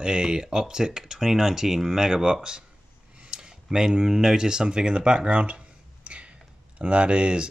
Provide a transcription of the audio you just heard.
A Optic 2019 Megabox. You may notice something in the background, and that is